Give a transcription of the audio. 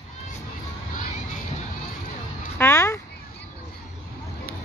Ha?